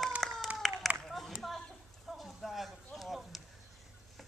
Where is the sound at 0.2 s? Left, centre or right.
Centre.